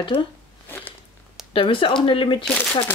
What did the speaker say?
Da müsste auch eine limitierte Karte.